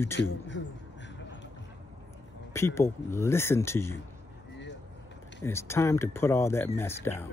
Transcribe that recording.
YouTube. People listen to you. And it's time to put all that mess down.